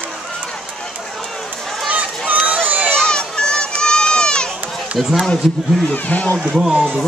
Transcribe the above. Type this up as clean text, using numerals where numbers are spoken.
As Highlands will continue to pound the ball, the